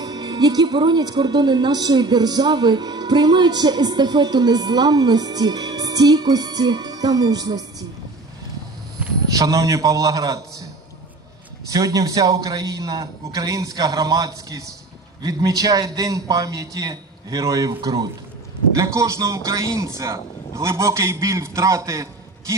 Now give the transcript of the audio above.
Які боронять кордони нашої держави, приймаючи естафету незламності, стійкості та мужності. Шановні павлоградці, сьогодні вся Україна, українська громадськість відмічає День пам'яті героїв Крут. Для кожного українця глибокий біль втрати.